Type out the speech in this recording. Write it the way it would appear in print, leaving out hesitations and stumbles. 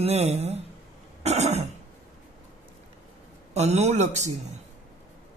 ને અનુલક્ષીને.